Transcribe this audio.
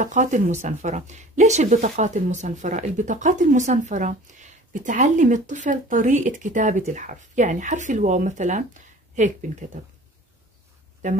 البطاقات المصنفرة. ليش البطاقات المصنفرة؟ البطاقات المصنفرة بتعلم الطفل طريقة كتابة الحرف، يعني حرف الواو مثلا هيك بنكتب. تمام.